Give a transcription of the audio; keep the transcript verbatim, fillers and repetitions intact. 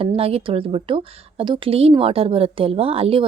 ಚೆನ್ನಾಗಿ ತೊಳೆದ್ಬಿಟ್ಟು ಅದು ಕ್ಲೀನ್ ವಾಟರ್ ಬರುತ್ತೆ ಅಲ್ವಾ, ಅಲ್ಲಿ.